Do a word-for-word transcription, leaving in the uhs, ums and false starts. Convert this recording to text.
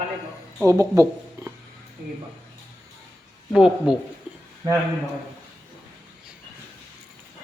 O, bukbuk. Sige po. Bukbuk. Meron din ba kayo?